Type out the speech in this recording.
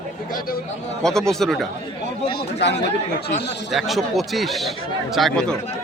কত বলছেন ওইটা? 125। চাই কত?